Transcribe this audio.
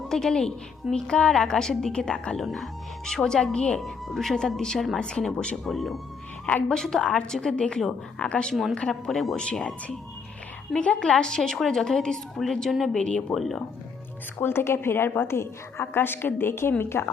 করতে গেলেই মিকা আর আকাশের দিকে তাকালো না, সোজা গিয়ে রুশাতার দিশার মাঝখানে বসে পড়ল। একবার শুধু আর চোখে দেখলো আকাশ মন খারাপ করে বসে আছে। মিকা ক্লাস শেষ করে যথারীতি স্কুলের জন্য বেরিয়ে পড়ল। স্কুল থেকে ফেরার পথে আকাশকে দেখে মিকা।